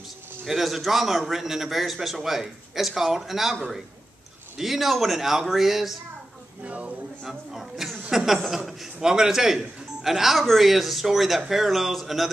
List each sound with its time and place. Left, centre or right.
0.5 s a man's voice: centre
4.6 s a man's voice: centre
6.6 s speech: right
7.2 s a man's voice: centre